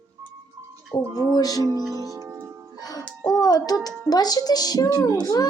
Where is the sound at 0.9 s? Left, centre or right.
Left.